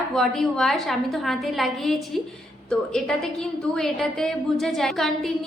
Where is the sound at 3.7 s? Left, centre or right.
Centre.